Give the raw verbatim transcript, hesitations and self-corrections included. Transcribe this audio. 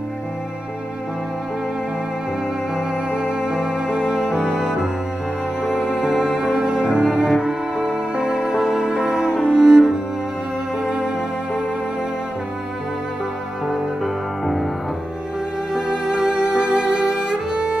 (no speech)